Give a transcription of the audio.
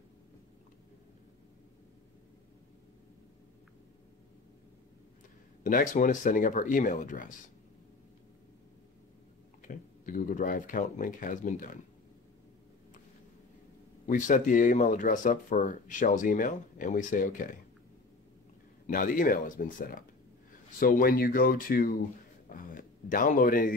The next one is setting up our email address. Okay, the Google Drive account link has been done. We've set the email address up for Shell's email, and we say OK. Now the email has been set up. So when you go to download any of